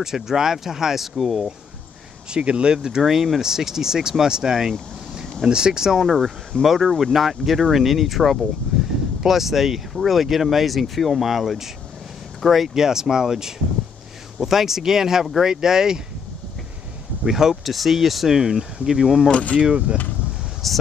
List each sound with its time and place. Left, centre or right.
0.0 s speech: centre
2.3 s speech: right
5.9 s speech: centre
17.3 s speech: centre
19.6 s speech: right
20.6 s speech: centre